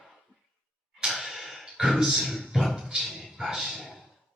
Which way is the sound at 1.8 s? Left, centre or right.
Right.